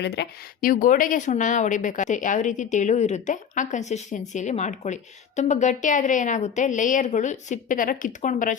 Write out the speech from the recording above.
ಹೇಳಿದ್ರೆ, ನೀವು ಗೋಡೆಗೆ ಸುಣ್ಣನ ಹೊಡಿಬೇಕಾದ್ರೆ ಯಾವ ರೀತಿ ತೆಳು ಇರುತ್ತೆ ಆ ಕನ್ಸಿಸ್ಟೆನ್ಸಿಯಲ್ಲಿ ಮಾಡ್ಕೊಳ್ಳಿ. ತುಂಬ ಗಟ್ಟಿ ಆದರೆ ಏನಾಗುತ್ತೆ, ಲೇಯರ್ಗಳು ಸಿಪ್ಪೆ ಥರ ಕಿತ್ಕೊಂಡು ಬರೋ.